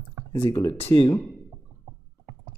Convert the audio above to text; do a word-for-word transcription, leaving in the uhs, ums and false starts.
is equal to two.